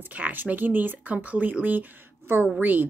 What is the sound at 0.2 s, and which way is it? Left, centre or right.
A woman's voice, right.